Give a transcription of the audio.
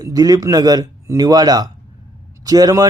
Dilipnagar, Niwada. Chairman.